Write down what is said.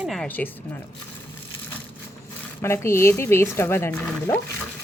నేను యాడ్ చేస్తున్నాను. మనకు ఏది వేస్ట్ అవ్వదండి ఇందులో.